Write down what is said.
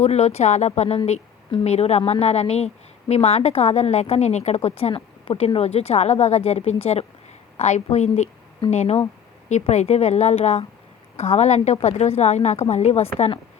ఊర్లో చాలా పనుంది. మీరు రమ్మన్నారని మీ మాట కాదనలేక నేను ఇక్కడికి వచ్చాను. పుట్టినరోజు చాలా బాగా జరిపించారు. అయిపోయింది. నేను ఇప్పుడైతే వెళ్ళాలిరా. కావాలంటే 10 రోజులు ఆగినాక మళ్ళీ వస్తాను.